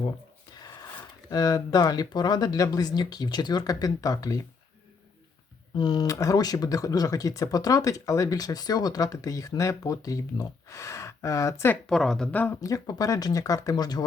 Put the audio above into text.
Далі порада для близнюків. Четвірка пентаклей. Гроші буде дуже хотіться потратити, але більше всього тратити їх не потрібно. Це як порада. Да? Як попередження карти можуть говорити.